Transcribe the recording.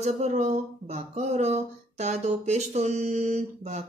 जबर रो, बाकरो, ता दो पेश तुन।